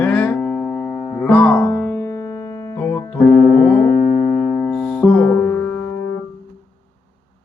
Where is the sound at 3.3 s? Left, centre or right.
Left.